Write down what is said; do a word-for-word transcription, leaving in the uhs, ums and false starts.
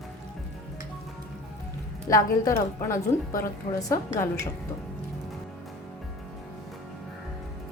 लागेल तर आपण अजून परत थोडंसं घालू शकतो.